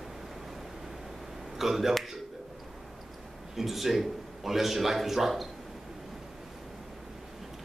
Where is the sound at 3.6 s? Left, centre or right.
Centre.